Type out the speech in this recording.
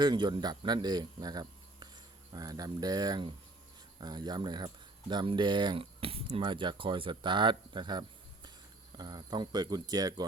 รื่องยนต์ดับนั่นเองนะครับ ดำแดง ย้ำหน่อยครับดำแดง มาจากคอยสตาร์ทนะครับ ต้องเปิดกุญแจก่อน.